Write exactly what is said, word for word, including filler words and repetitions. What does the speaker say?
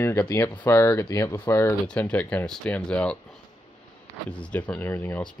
Got the amplifier, got the amplifier. The Ten-Tec kind of stands out because it's different than everything else.